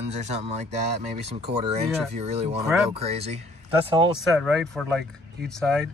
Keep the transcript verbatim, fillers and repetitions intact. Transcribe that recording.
Or something like that. Maybe some quarter inch Yeah. if you really want to go crazy. That's the whole set, right? For like each side.